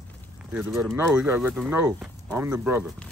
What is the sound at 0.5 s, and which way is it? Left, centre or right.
Speech, centre.